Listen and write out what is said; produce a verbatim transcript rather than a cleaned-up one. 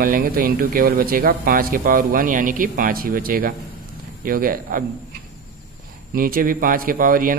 लेंगे तो इंटू केवल बचेगा पाँच के पावर वन, यानी कि पाँच ही बचेगा। ये हो गया। अब नीचे भी पाँच के पावर एन।